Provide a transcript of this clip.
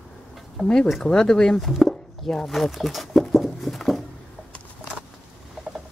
Мы выкладываем яблоки.